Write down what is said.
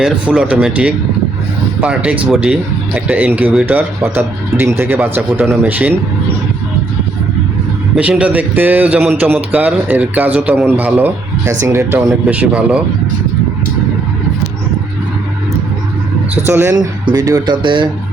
এর full automatic Partex body একটা incubator, অর্থাৎ ডিম থেকে বাচ্চা ফুটানো মেশিন। মেশিনটা দেখতে যেমন চমৎকার, এর কাজও তেমন ভালো, হ্যাচিং রেটটা অনেক বেশি ভালো। তো চলেন ভিডিওটাতে।